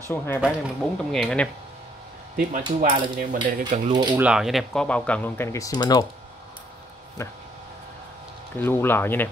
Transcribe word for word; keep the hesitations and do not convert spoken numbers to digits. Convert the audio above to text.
Số hai bán em bốn trăm ngàn anh em. Tiếp mã số ba là cho anh em mình, đây là cái cần lua u lờ nha anh em, có bao cần luôn, cây này cây Shimano nè, cái lua u lờ nha anh em.